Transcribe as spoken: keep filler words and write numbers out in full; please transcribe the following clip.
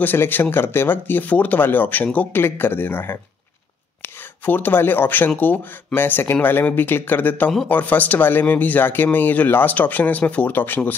को सिलेक्शन करते वक्त ये फोर्थ वाले ऑप्शन को क्लिक कर देना है। फोर्थ वाले ऑप्शन को मैं सेकंड वाले में भी क्लिक कर देता हूँ और फर्स्ट वाले में भी जाके मैं ये जो लास्ट ऑप्शन है इसमें फोर्थ ऑप्शन को।